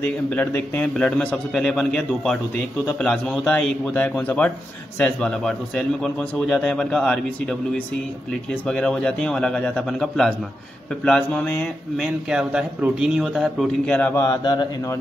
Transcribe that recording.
Blood देखते हैं। Blood में सबसे पहले अपन क्या दो पार्ट होते हैं, एक तो होता है प्लाज्मा होता है, एक होता है कौन सा पार्ट, सेल्स वाला पार्ट। तो सेल में कौन कौन सा हो जाता है अपन का, RBC, WBC, platelets वगैरह हो जाते हैं, और अलग आ जाता है अपन का प्लाज्मा। फिर प्लाज्मा में मेन क्या होता है, प्रोटीन ही होता है। प्रोटीन के अलावा अदर।